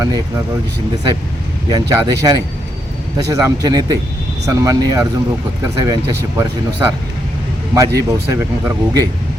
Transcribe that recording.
एकनाथरावजी शिंदेसाहेब यांच्या आदेशाने तसेच आमचे नेते सन्माननीय अर्जुनभाऊ खोतकर साहेब यांच्या शिफारशीनुसार माजी भाऊसाहेब एकनाथराव घुगे.